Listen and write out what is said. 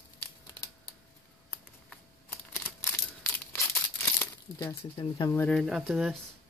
The desk is going to become littered after this.